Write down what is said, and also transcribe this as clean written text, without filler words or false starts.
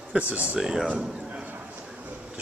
This is the